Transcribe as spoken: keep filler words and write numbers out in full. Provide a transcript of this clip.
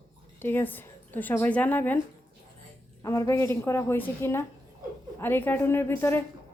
ঠিক আছে, তো সবাই জানাবেন আমার প্যাকেটিং করা হয়েছে কি না। আর এই কার্টুনের ভিতরে।